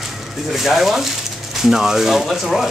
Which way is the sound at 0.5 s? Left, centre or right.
Centre.